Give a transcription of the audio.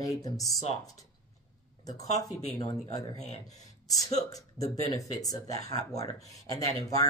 Made them soft. The coffee bean, on the other hand, took the benefits of that hot water and that environment.